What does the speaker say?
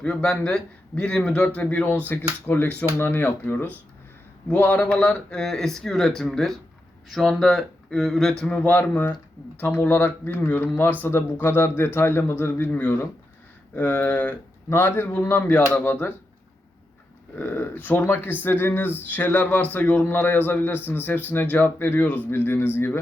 Ben de 1.24 ve 1.18 koleksiyonlarını yapıyoruz. Bu arabalar eski üretimdir. Şu anda üretimi var mı tam olarak bilmiyorum. Varsa da bu kadar detaylı mıdır bilmiyorum. Nadir bulunan bir arabadır. Sormak istediğiniz şeyler varsa yorumlara yazabilirsiniz. Hepsine cevap veriyoruz bildiğiniz gibi.